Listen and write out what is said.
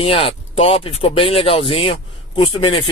Top, ficou bem legalzinho. Custo-benefício.